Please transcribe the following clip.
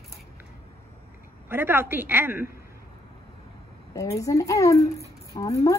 What about the M? There's an M on